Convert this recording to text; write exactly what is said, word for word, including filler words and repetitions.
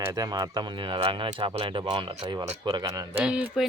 అయితే మా అత్తమ్మ నిన్న రాగానే చేపలు అంటే బాగుండదు ఇవాళ కూర కానీ అంటే. పోయి.